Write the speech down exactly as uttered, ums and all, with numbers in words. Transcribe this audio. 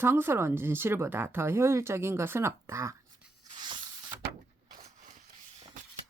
성스러운 진실보다 더 효율적인 것은 없다.